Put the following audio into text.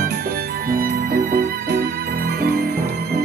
(no speech)